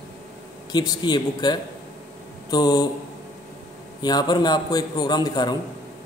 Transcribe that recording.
Kips की ये book है। तो यहाँ पर मैं आपको एक प्रोग्राम दिखा रहा हूँ।